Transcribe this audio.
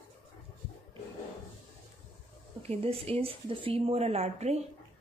Okay, this is the femoral artery.